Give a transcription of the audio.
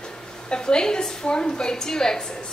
A plane is formed by two axes.